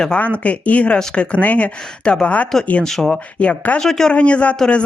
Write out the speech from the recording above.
Вишиванки, іграшки, книги та багато іншого. Як кажуть організатори.